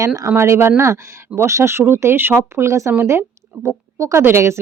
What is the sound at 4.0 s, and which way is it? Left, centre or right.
Speech, right.